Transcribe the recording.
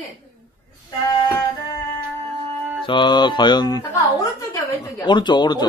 자, 과연. 잠깐, 오른쪽이야, 왼쪽이야? 오른쪽, 오른쪽.